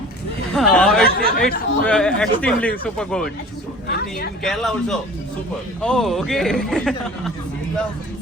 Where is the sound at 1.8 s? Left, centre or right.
Centre.